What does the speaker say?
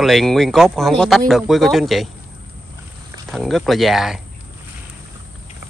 Liền nguyên cốt không có tách được quý cô chú anh chị. Thân rất là dài.